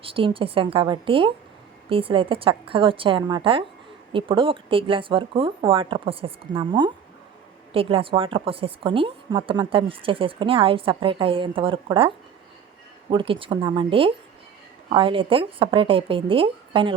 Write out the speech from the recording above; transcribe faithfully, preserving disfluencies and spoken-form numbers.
Steam చేసాం కాబట్టి పీసులు అయితే చక్కగా వచ్చాయన్నమాట. ఇప్పుడు ఒక టీ గ్లాస్ వరకు వాటర్ పోసేసుకుందాము. Tea glass water పోసేసుకొని మొత్తం అంతా మిక్స్ చేసేసుకొని ఆయిల్ సపరేట్ అయ్యేంత వరకు కూడా ఉడికించుకుందామండి. ఆయిల్ అయితే సపరేట్ అయిపోయింది. ఫైనల్.